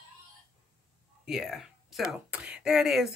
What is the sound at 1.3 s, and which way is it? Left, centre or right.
Speech, centre.